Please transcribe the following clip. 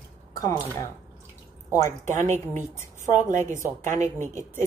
Come on now. Organic meat. Frog leg is organic meat.